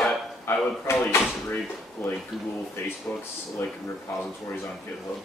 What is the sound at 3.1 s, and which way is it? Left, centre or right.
Speech, left.